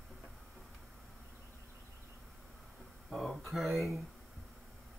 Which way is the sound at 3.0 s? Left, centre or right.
Centre.